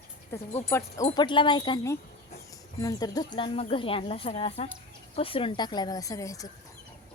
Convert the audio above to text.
तर उपटला बायकांनी, नंतर धुतला आणि मग घरी आणला. सगळा असा पसरून टाकलाय बघा सगळ्या ह्याच्यात.